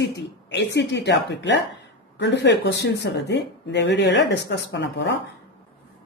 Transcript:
ICT டாப்பிக்கில் 25 கொஸ்டின்ஸை பற்றி இந்த வீடியோவில் டிஸ்கஸ் பண்ண போகிறோம்.